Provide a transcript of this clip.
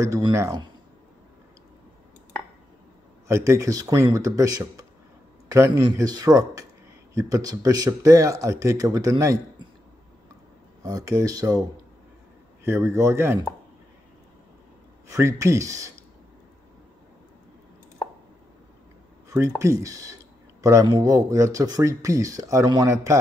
I do now? I take his queen with the bishop, threatening his rook. He puts a bishop there, I take it with the knight. Okay, so here we go again. Free piece. Free piece. But I move over. That's a free piece. I don't want to attack.